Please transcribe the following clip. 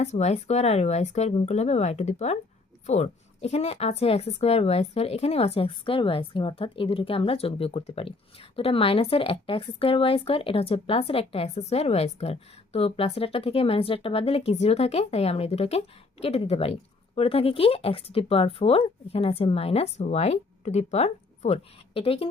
Y square আর Y square গুণ করলে হবে y to the power four। এখানে আছে x square Y square, এখানেও আছে x square Y square, অর্থাৎ এই দুটোকে আমরা যোগ বিয়োগ করতে পারি। তো এটা মাইনাসের একটা x square Y square, এটা হচ্ছে প্লাসের একটা x square Y square. তো প্লাসের একটা থেকে মাইনাসের একটা বাদ দিলে কি জিরো থাকে, তাই আমরা এই দুটোকে কেটে দিতে পারি। পড়ে থাকে কি x to the power four, এখানে আছে minus y to the power four। এটাই কিন্তু।